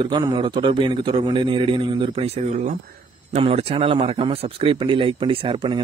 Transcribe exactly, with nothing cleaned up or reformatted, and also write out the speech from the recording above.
இருக்கோம். நம்மளோட தொடர்பு எனக்கு தொடர்பு கொண்டு நேரடியாக நீங்கள் வந்து விற்பனை செய்து கொள்ளலாம். நம்மளோட சேனலை மறக்காமல் சப்ஸ்கிரைப் பண்ணி லைக் பண்ணி ஷேர் பண்ணுங்கள்.